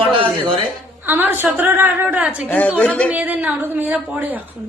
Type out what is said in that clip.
কটা আছে ঘরে? আমার 17টা 18টা আছে, কিন্তু ওটা তো মেয়েদের না, ওটা তো মেয়েরা পড়ে এখন।